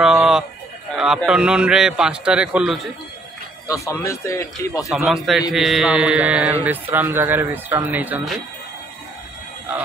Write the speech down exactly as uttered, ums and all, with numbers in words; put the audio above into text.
ଆଫ୍ଟରନୁନରେ ପାଞ୍ଚଟାରେ ଖୋଲୁଛି। ତ ସମସ୍ତେ ଏଠି। ସମସ୍ତେ ଏଠି ବିଶ୍ରାମ ଜାଗାରେ ବିଶ୍ରାମ ନେଇଛନ୍ତି।